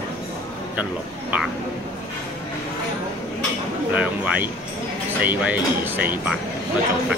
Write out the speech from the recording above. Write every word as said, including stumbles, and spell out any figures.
一六八，兩位，四位二四八，咁啊做特。